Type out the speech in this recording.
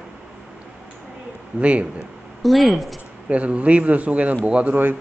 Lived. Lived. 그래서 lived 속에는 뭐가 들어있고?